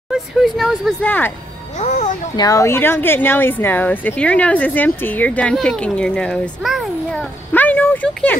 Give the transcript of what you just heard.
Whose nose was that? No, you don't get Nellie's nose. If your nose is empty, you're done picking your nose. My nose. My nose? You can't.